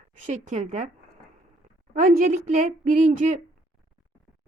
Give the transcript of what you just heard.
Şu şekilde. Öncelikle birinci